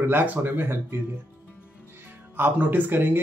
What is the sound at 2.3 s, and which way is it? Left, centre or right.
Speech, right.